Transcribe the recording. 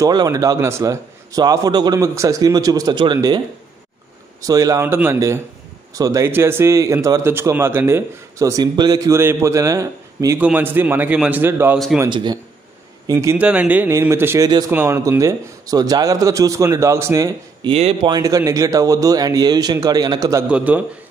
చూడలేమండి డాగ్ని అసలు. సో ఆ ఫోటో కూడా మీకు స్క్రీన్ మీద చూపిస్తా చూడండి. సో ఇలా ఉంటుందండి. సో దయచేసి ఇంతవరకు తెచ్చుకోమాకండి. సో సింపుల్గా క్యూర్ అయిపోతేనే మీకు మంచిది, మనకి మంచిది, డాగ్స్కి మంచిది. ఇంకింతేనండి నేను మీతో షేర్ చేసుకుందాం అనుకుంది. సో జాగ్రత్తగా చూసుకోండి డాగ్స్ని, ఏ పాయింట్ కాడ నెగ్లెక్ట్ అవ్వద్దు అండ్ ఏ విషయం కాడ వెనక్కి తగ్గొద్దు.